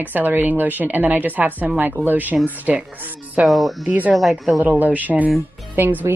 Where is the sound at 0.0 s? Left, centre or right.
Right.